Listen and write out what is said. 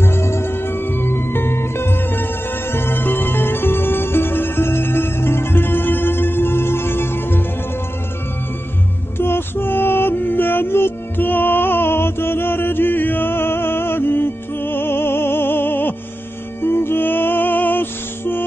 Te sonne 'e nuttate d'argiento.